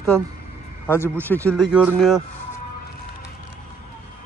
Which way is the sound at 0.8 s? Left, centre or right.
Centre.